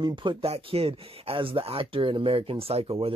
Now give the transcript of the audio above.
Put that kid as the actor in American Psycho, whether